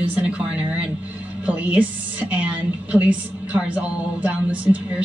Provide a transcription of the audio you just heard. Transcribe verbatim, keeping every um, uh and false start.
In a corner and police and police cars all down this entire